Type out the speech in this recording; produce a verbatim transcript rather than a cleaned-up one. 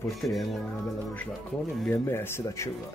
Porteremo a una bella velocità con un B M S da cellulare.